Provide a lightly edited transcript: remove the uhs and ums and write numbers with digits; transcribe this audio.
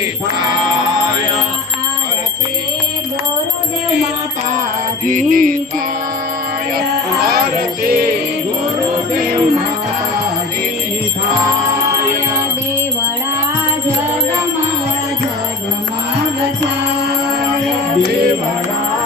થાય. આરતી ગુરુદેવ માતાજીની થાય. આરતી ગુરુદેવ માતાજીની થાય. દેવળા ઝગમગ ઝગમગ થાય. દેવળા.